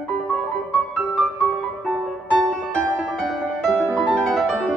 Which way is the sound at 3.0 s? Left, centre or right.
Centre.